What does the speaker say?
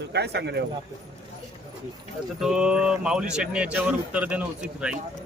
काय सांगाल यावर? तर तो माऊली शेटणे याच्यावर उत्तर देणं उचित राहील.